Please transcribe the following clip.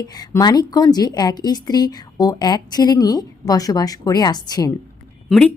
মানিকগঞ্জে এক স্ত্রী ও এক ছেলে নিয়ে বসবাস করে আসছেন।